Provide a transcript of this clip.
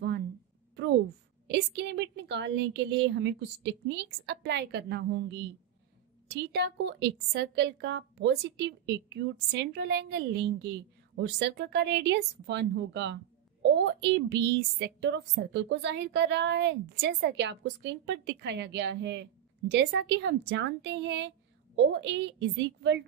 1। Proof. इसकी limit निकालने के लिए हमें कुछ टेक्निक्स अप्लाई करना होंगी। थीटा को एक सर्कल का positive acute central angle लेंगे और सर्कल का रेडियस 1 होगा। OAB sector of circle को जाहिर कर रहा है, जैसा कि आपको स्क्रीन पर दिखाया गया है। जैसा कि हम जानते हैं OA is equal